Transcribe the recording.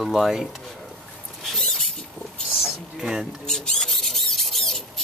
Light. Whoops. And.